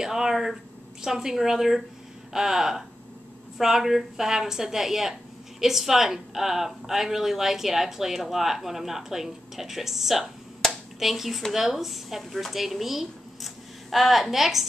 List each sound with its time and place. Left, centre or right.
0.0 s speech: centre